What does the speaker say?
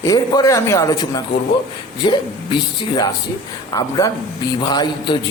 এরপরে আমি আলোচনা করব যে বৃশ্চিক রাশি আপনার বিবাহিত।